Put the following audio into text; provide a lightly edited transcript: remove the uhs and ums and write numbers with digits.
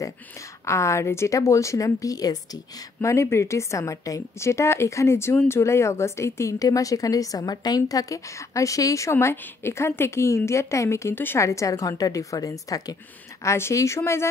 আর যেটা বলছিলাম বিএসটি মানে British summer time, যেটা এখানে June, July, August এই 3টে মাস এখানে সামার টাইম থাকে। আর সেই সময় এখান থেকে ইন্ডিয়ার টাইমে কিন্তু 4.5 ঘন্টা ডিফারেন্স থাকে। আর সেই সময়।